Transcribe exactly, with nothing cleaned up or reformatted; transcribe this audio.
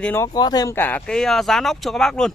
Thì nó có thêm cả cái giá nóc cho các bác luôn.